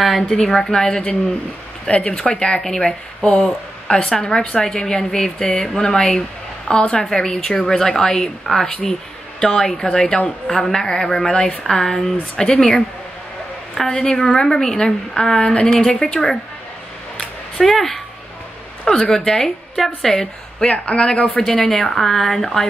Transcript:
And didn't even recognise her, it was quite dark anyway, but I was standing right beside Jamie Genevieve, one of my all-time favourite YouTubers. Like, I actually died because I haven't met her ever in my life, and I did meet her, and I didn't even remember meeting her, and I didn't even take a picture with her. So yeah, that was a good day. Devastated. But yeah, I'm gonna go for dinner now, and I